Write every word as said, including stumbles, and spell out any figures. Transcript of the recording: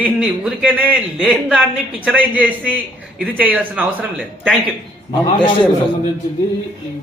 దీన్ని ఊరికేనే లేని దాన్ని పిక్చరైజ్ చేసి ఇది చేయాల్సిన అవసరం లేదు. Thank you. మహానాడుకు సంబంధించింది.